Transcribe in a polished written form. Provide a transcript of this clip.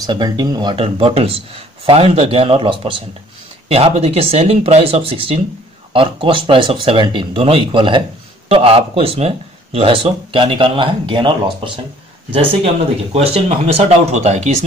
17 water bottles, find the gain और loss percent. यहाँ पे देखिए selling price of 16 और cost price of 17 दोनों इक्वल है, तो आपको इसमें जो है सो क्या निकालना है, गेन और लॉस परसेंट। जैसे कि हमने देखिए क्वेश्चन में हमेशा डाउट होता है कि इसमें।